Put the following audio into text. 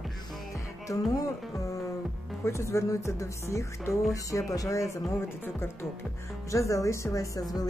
Тому хочу звернутися до всіх, хто ще бажає замовити цю картоплю. Вже залишилася з